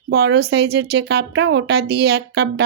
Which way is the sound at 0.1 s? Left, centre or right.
Right.